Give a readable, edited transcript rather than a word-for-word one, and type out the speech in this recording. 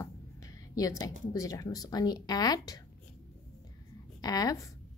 यो चाहिँ बुझिराख्नुहोस्। अनि eight F.